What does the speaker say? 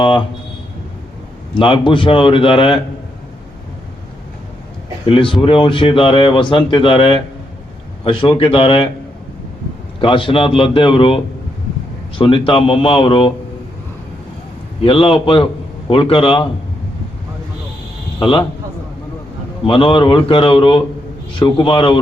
ನಾಗಭೂಷಣ್ ಅವರಿದ್ದಾರೆ, ಇಲ್ಲಿ ಸೂರ್ಯವಂಶಿ ಇದ್ದಾರೆ, ವಸಂತ್ ಇದ್ದಾರೆ, ಅಶೋಕ್ ಇದ್ದಾರೆ, ಕಾಶಿನಾಥ್ ಲದ್ದೆ ಅವರು, ಸುನೀತಾ ಮಮ್ಮ ಅವರು, ಎಲ್ಲ ಹೋಳ್ಕರ ಅಲ್ಲ, ಮನೋಹರ್ ಹೋಳ್ಕರ್ ಅವರು, ಶಿವಕುಮಾರ್ ಅವರು.